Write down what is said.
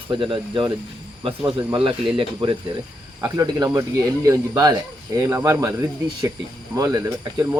ಜನ ಜವನ ಮಸ್ತ್ ಮಸ್ತ್ ಮಲ್ಲಕ್ಲಿ ಎಲ್ಲಿ ಅಕ್ಲಿ ಪೂರೈತಾರೆ. ಅಕ್ಲೊಟ್ಟಿಗೆ ನಮ್ಮೊಟ್ಟಿಗೆ ಎಲ್ಲಿ ಒಂಜಿ ಬಾಲೆ ಏನ ಮರ್ಮಲ್ ರಿದ್ದಿ ಶೆಟ್ಟಿ ಮೋಲೆ ಆಕ್ಚುಲಿ.